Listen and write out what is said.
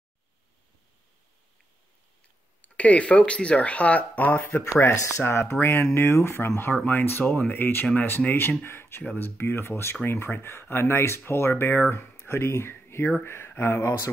Okay, folks, these are hot off the press, brand new from Heart, Mind, Soul and the HMS Nation. Check out this beautiful screen print. A nice polar bear hoodie here. Also